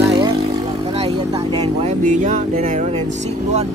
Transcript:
Này ấy, là cái này hiện tại đèn của em Bì nhá, đèn này nó đèn xịn luôn.